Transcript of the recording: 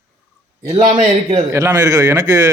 எல்லாமே இருக்கிறது. எல்லாமே இருக்குது. எனக்கு.